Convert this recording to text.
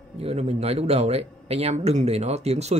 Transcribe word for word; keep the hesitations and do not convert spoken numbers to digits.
Như là mình nói lúc đầu đấy, anh em đừng để nó tiếng sôi.